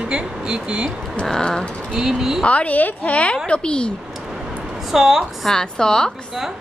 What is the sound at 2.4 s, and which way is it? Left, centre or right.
A woman's voice, left.